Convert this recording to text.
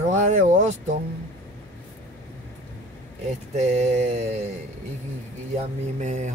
Roja de Boston. Y a mi mejor.